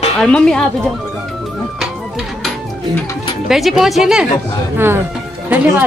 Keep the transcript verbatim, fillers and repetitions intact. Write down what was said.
और मम्मी आप जाओ। भेजी पहुंचे ना। हाँ धन्यवाद।